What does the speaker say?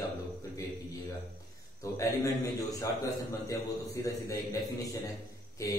आप लोग प्रिपेयर कीजिएगा। तो एलिमेंट में जो शॉर्ट क्वेश्चन बनते हैं वो तो सीधा सीधा एक डेफिनेशन है कि।